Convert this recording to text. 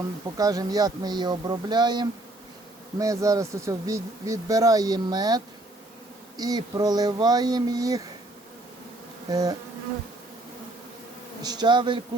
Покажемо, як ми її обробляємо. Ми зараз ось відбираємо мед і проливаємо їх щавельку.